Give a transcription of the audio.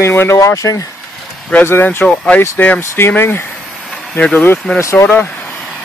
Window washing, residential ice dam steaming near Duluth, Minnesota.